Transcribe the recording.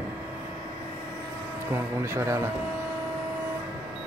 Kong kong ni sore ala.